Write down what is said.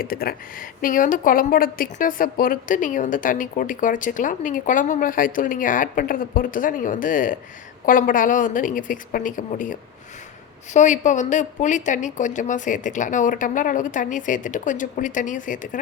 சேர்த்துக்கிறேன். நீங்கள் வந்து குழம்போட திக்னஸை பொறுத்து நீங்கள் வந்து தண்ணி கூட்டி குறைச்சிக்கலாம். நீங்கள் குழம்பு மிளகாய் தூள் நீங்கள் ஆட் பண்ணுறதை பொறுத்து தான் நீங்கள் வந்து குழம்போட அளவை வந்து நீங்கள் ஃபிக்ஸ் பண்ணிக்க முடியும். ஸோ இப்போ வந்து புளி தண்ணி கொஞ்சமாக சேர்த்துக்கலாம். நான் ஒரு டம்ளர் அளவுக்கு தண்ணி சேர்த்துட்டு கொஞ்சம் புளி தண்ணியும் சேர்த்துக்கிறேன்.